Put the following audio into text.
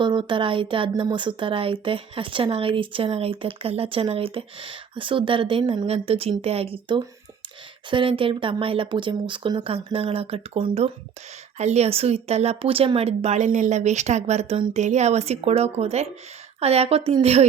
ಕರು ಥರ ಐತೆ, ಅದು ನಮ್ಮ ಹಸು ಥರ ಐತೆ, ಅದು ಚೆನ್ನಾಗೈತೆ, ಇದು ಚೆನ್ನಾಗೈತೆ, ಅದು ಕಲರ್ ಚೆನ್ನಾಗೈತೆ. ಹಸು ಉದ್ಧಾರದ್ದೇ ನನಗಂತೂ ಚಿಂತೆ ಆಗಿತ್ತು. ಸರಿ ಅಂತ ಹೇಳ್ಬಿಟ್ಟು ಅಮ್ಮ ಎಲ್ಲ ಪೂಜೆ ಮುಗಿಸ್ಕೊಂಡು ಕಂಕಣಗಳ ಕಟ್ಕೊಂಡು ಅಲ್ಲಿ ಹಸು ಇತ್ತಲ್ಲ, ಪೂಜೆ ಮಾಡಿದ ಬಾಳೆಹಣ್ಣೆಲ್ಲ ವೇಸ್ಟ್ ಆಗಬಾರ್ದು ಅಂತೇಳಿ ಆ ಹಸಿಗೆ ಕೊಡೋಕೆ ಹೋದೆ. ಅದು ಯಾಕೋ ತಿಂದೆ.